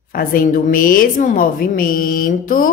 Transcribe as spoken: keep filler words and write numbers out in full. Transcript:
Fazendo o mesmo movimento.